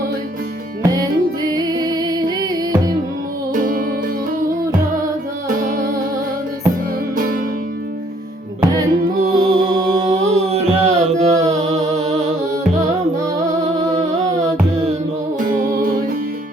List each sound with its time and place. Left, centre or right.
0.8 s music: centre
3.5 s music: right
8.6 s music: centre
10.2 s a sound: right
11.6 s humming: right